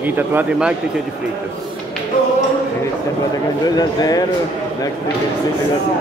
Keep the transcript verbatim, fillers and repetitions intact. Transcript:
Quinta atuada em Mike Teixeira de Freitas. Ele está ganhando dois a zero. Mike Teixeira de Freitas.